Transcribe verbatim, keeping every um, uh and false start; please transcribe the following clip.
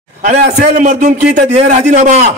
अरे असेल मर्दुमकी तर दे राजीनामा.